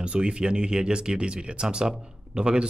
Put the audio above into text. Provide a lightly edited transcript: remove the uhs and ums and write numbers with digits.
So if you're new here, just give this video a thumbs up. Don't forget to